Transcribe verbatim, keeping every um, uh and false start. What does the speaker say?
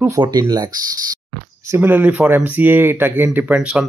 to fourteen lakhs. Similarly, for M C A, it again depends on